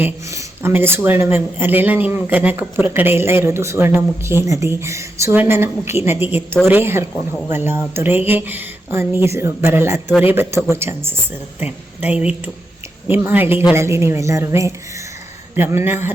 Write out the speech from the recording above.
ಆಮೇಲೆ ಸುವರ್ಣ, ಅಲ್ಲೆಲ್ಲ ನಿಮ್ಮ ಕನಕಪುರ ಕಡೆ ಎಲ್ಲ ಇರೋದು ಸುವರ್ಣಮುಖಿ ನದಿ. ಸುವರ್ಣಮುಖಿ ನದಿಗೆ ತೊರೆ ಹರ್ಕೊಂಡು ಹೋಗಲ್ಲ, ತೊರೆಗೆ ನೀರು ಬರಲ್ಲ, ತೊರೆ ಬತ್ತೋಗೋ ಚಾನ್ಸಸ್ ಇರುತ್ತೆ. ದಯವಿಟ್ಟು ನಿಮ್ಮ ಹಳ್ಳಿಗಳಲ್ಲಿ ನೀವೆಲ್ಲರೂ ಗಮನ.